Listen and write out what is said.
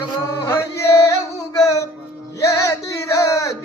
ये उग ये.